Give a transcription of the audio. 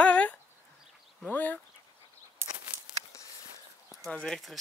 Hè? Mooi hè? Nou, direct.